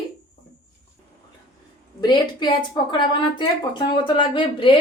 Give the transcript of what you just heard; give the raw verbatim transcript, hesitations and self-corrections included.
Bread পেঁয়াজ পকোড়া বানাতে প্রথমত লাগবে ব্রেড।